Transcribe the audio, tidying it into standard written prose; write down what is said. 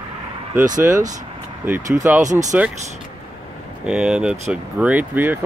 This is the 2006, and it's a great vehicle.